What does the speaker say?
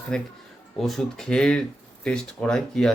খানেক ওষুধ খেয়ে টেস্ট করাই কি।